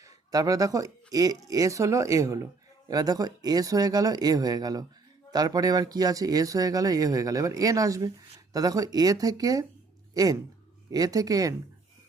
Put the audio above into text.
তারপরে দেখো A S হলো, এ হলো। এবার দেখো এস হয়ে গেল, এ হয়ে গেল। তারপরে এবার কি আছে? এস হয়ে গেল, এ হয়ে গেল, এবার এন আসবে। তা দেখো এ থেকে এন, এ থেকে এন।